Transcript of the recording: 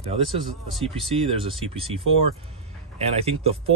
Now this is a CPC, there's a CPC4, and I think the